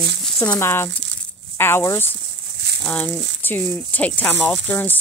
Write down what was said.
Some of my hours to take time off during